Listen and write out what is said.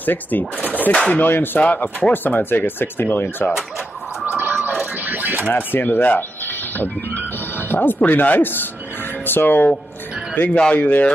60 million shot. Of course I'm going to take a 60 million shot. And that's the end of that. That was pretty nice. So big value there.